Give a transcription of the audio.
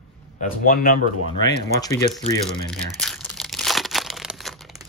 That's one numbered one, right? And watch me get three of them in here.